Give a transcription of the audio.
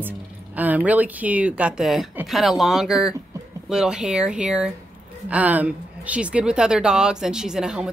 Really cute. Got the kind of longer little hair here. She's good with other dogs, and she's in a home with